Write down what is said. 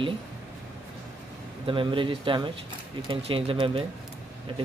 The membrane is damaged, you can change the membrane. That is.